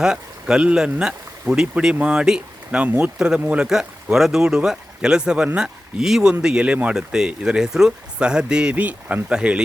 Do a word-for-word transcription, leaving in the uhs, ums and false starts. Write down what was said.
ಕಲ್ಲನ್ನು ಪುಡಿ ಪುಡಿ ಮಾಡಿ ನಮ್ಮ ಮೂತ್ರದ ಮೂಲಕ ಹೊರದೂಡುವ ಕೆಲಸವನ್ನು ಈ ಒಂದು ಎಲೆ ಮಾಡುತ್ತೆ. ಇದರ ಹೆಸರು ಸಹದೇವಿ ಅಂತ ಹೇಳಿ.